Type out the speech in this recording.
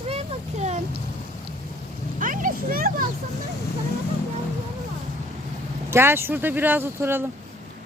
Şuraya bakın. Anne, şuraya bak. Sanırım sana yatak yavruları var. Gel şurada biraz oturalım.